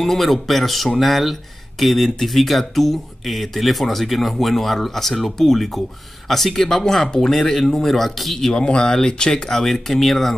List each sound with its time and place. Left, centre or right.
0.0 s speech: centre
8.6 s speech: left; by 10.3 s centre